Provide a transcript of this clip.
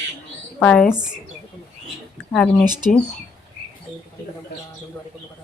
পায়েস আর মিষ্টি।